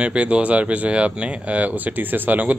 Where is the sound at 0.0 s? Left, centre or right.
Centre.